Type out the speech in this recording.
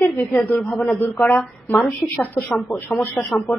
বিভিন্ন দুর্ভাবনা দূর করা, মানসিক স্বাস্থ্য সমস্যা সম্পর্কে।